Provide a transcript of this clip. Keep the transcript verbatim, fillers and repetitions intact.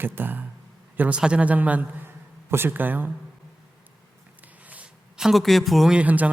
좋겠다. 여러분, 사진 한 장만 보실까요? 한국교회 부흥의 현장을.